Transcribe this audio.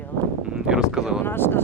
І розказала. Вона сказала.